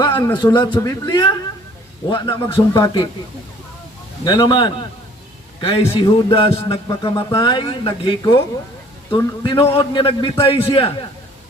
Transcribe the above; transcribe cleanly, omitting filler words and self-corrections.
Ang nasulat sa Biblia? Wa na magsumpaki. Ngano man, kay si Judas nagpakamatay, naghikog, tinuod nga nagbitay siya.